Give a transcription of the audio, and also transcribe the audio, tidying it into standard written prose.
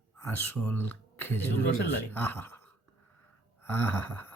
আসল খেজুর। রসের লালি। আহা আহা।